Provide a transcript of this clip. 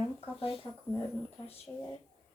Kafaya takmıyorum bu tarz şeyleri.